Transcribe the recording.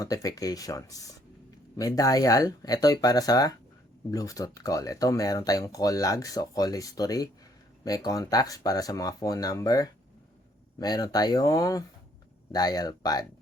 Notifications. May dial. Ito ay para sa Bluetooth call. Ito, meron tayong call logs o call history. May contacts para sa mga phone number. Meron tayong dial pad.